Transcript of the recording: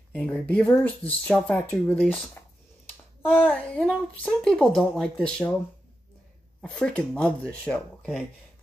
Angry Beavers, this Shout Factory release. You know, some people don't like this show. I freaking love this show, okay?